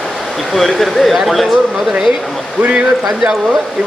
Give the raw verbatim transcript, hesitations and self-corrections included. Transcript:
இப்போ இருக்கிறது பிறந்த ஊர் மதுரை, பூர்வீகம் தஞ்சாவூர்.